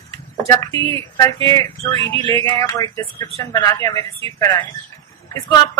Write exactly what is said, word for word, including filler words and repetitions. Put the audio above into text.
जब्ती करके जो ईडी ले गए हैं वो एक डिस्क्रिप्शन बना के हमें रिसीव कराए हैं। इसको आप।